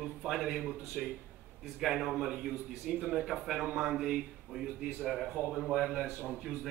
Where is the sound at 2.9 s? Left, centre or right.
Centre.